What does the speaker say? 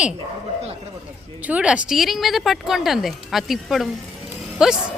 చూడు, ఆ స్టీరింగ్ మీద పట్టుకుంటుంది ఆ తిప్పడం. హుస్.